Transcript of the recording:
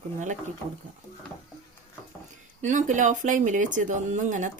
ഒന്ന് ഇളക്കി കൊടുക്കാം. ഇനി നമുക്ക് ലോ ഫ്ലെയിമിൽ വെച്ച് ഇതൊന്നിങ്ങനെ